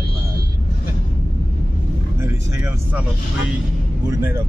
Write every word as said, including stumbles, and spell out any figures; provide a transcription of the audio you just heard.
Cycle chalokgui gurinai rok.